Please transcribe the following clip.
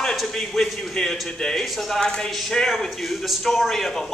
To be with you here today so that I may share with you the story of a